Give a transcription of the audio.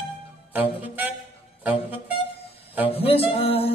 His eyes.